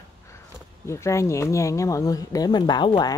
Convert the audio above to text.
Giật ra nhẹ nhàng nha mọi người, để mình bảo quản.